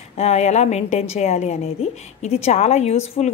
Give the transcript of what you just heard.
ఎలా మెయింటైన్ చేయాలి అనేది. ఇది చాలా యూస్ఫుల్.